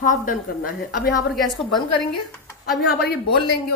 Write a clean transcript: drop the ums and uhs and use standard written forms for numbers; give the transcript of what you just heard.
Half done करना है। अब यहाँ पर गैस को बंद करेंगे। अब यहाँ पर ये बॉल लेंगे।